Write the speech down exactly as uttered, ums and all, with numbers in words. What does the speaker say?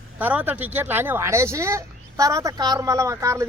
తర్వాత టికెట్లు ఆయన వాడేసి తర్వాత కారు మళ్ళీ మా కార్లు.